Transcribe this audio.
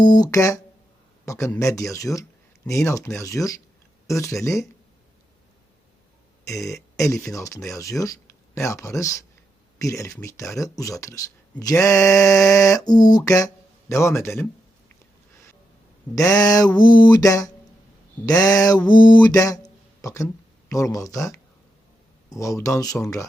Bakın med yazıyor. Neyin altında yazıyor? Ötreli elifin altında yazıyor. Ne yaparız? Bir elif miktarı uzatırız. Ceuke. Devam edelim. Davude. Davude. Bakın normalde vav'dan sonra.